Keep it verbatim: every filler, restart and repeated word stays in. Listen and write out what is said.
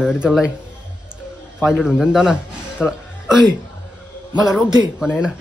त्यसलाई पाइलट हुन्छ नि त होइन, तर ऐ मलाई रोक्दे भने होइन।